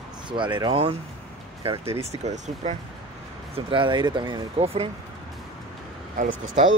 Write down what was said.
Su alerón característico de Supra, su entrada de aire también en el cofre, a los costados.